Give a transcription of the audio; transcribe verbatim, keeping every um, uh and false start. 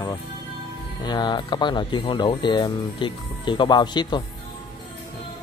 Rồi. Các bác nào chưa không đủ thì em chỉ chỉ có bao ship thôi.